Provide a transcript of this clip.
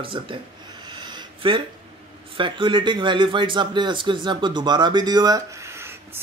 सकते हैं। फिर फैक्यूलेटिंग हेलोफाइट्स आपने आपको दोबारा भी दिया हुआ है।